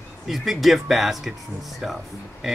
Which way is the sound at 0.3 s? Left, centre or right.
Centre.